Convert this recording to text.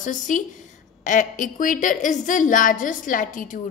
So see, equator is the largest latitude.